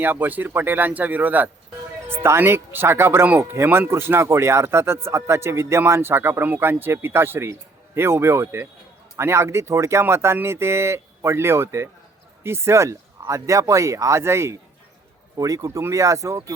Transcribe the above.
या बशीर पटेलांच्या विरोधात स्थानिक शाखा प्रमुख हेमंत कृष्णा कोळी, अर्थातच आत्ताचे विद्यमान शाखा प्रमुखांचे पिताश्री, हे उभे होते आणि अगदी थोडक्या मतांनी ते पडले होते. ती सल अद्यापही आजही कोळी कुटुंबीय असो किंवा